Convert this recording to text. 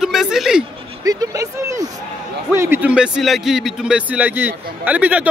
Bitumba esili, bitumba esili. Oui, bitumba esilaki, bitumba esilaki. Alibi.